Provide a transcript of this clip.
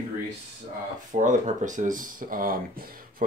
Grease for other purposes, for